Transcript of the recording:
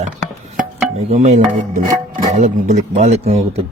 May gamay lang gud, balik balik balik balik na.